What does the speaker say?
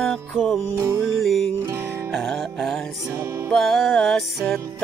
Ako muling aasa pa sa.